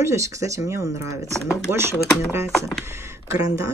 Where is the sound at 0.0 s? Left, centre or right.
Right.